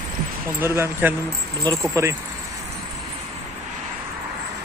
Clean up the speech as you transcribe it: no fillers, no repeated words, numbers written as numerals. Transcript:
Onları ben kendim bunları koparayım.